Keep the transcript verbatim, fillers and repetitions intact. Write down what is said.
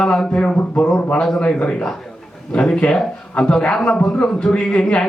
ಅಂತ ಹೇಳ್ಬಿಟ್ಟು ಬರೋರು ಭಾಳ ಜನ ಇದ್ದಾರೆ ಈಗ. ಅದಕ್ಕೆ ಅಂಥವ್ರು ಯಾರನ್ನ ಬಂದ್ರೆ ಒಂಚೂರು ಈಗ ಹೆಂಗೆ.